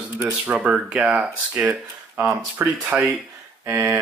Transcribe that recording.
This rubber gasket, it's pretty tight, and